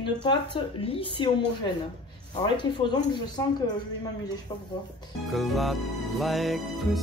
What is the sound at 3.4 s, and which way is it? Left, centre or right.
Speech, centre.